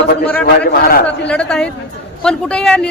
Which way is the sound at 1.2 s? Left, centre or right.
Centre.